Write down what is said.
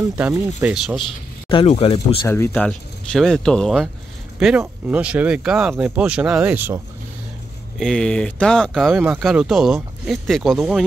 30.000 pesos. Esta luca le puse al Vital. Llevé de todo, ¿eh? Pero no llevé carne, pollo, nada de eso. Está cada vez más caro todo. Este, cuando vos venís